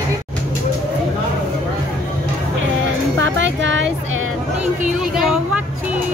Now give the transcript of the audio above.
And bye-bye guys, and thank you for watching.